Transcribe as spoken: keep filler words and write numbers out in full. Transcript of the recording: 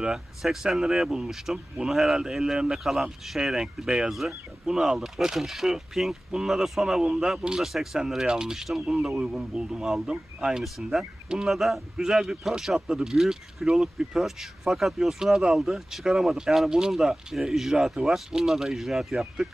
Lira. seksen liraya bulmuştum. Bunu herhalde ellerinde kalan şey renkli beyazı. Bunu aldım. Bakın şu pink. Bununla da son avımda bunu da seksen liraya almıştım. Bunu da uygun buldum, aldım. Aynısından. Bununla da güzel bir perch atladı. Büyük kiloluk bir perch. Fakat yosuna daldı. Çıkaramadım. Yani bunun da e, icraatı var. Bununla da icraat yaptık.